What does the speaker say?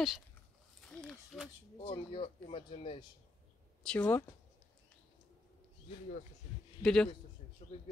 On your imagination. Чего? Белье сушить. Белье. Высушить, чтобы.